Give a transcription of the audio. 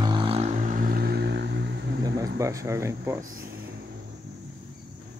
Ainda mais baixa água em poça.